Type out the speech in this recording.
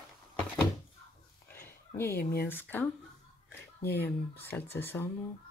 Nie jem mięska, nie jem salcesonu.